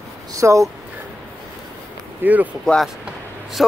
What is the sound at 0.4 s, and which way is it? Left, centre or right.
Speech, right.